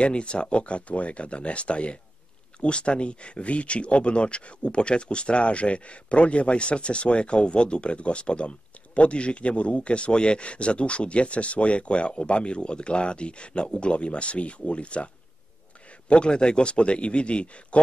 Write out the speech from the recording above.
Sjenica oka tvojega da nestaje. Ustani, viči obnoć u početku straže, prolijevaj srce svoje kao vodu pred Gospodom. Podiži k njemu ruke svoje za dušu djece svoje koja obamiru od gladi na uglovima svih ulica. Pogledaj, Gospode, i vidi.